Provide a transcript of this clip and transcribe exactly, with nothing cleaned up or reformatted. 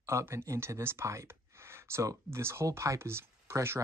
up and into this pipe. So this whole pipe is pressurized.